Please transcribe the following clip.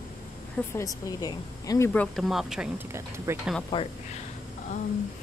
Her foot is bleeding, and we broke them up trying to get to break them apart.